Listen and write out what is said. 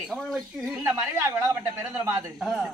இந்த மனைவியாக விளங்கப்பட்ட பெருந்தரமாது.